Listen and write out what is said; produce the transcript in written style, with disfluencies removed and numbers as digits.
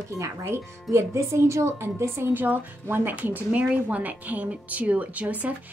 Looking at, right? We had this angel and this angel, one that came to Mary, one that came to Joseph.